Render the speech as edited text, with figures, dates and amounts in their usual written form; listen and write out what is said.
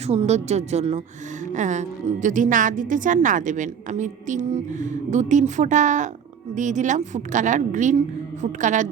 সৌন্দর্যের জন্য। যদি না দিতে চান না দেবেন। আমি 2-3 ফোঁটা দিয়ে দিলাম food colour, green food colour.